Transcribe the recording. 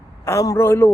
আমরা হইলো।